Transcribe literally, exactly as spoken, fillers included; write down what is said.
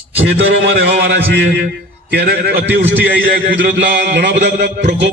ખેતરોમાં રહેવાવાળા છીએ. ક્યારેક અતિવૃષ્ટિ આવી જાય, કુદરતના ઘણા બધા પ્રકોપ.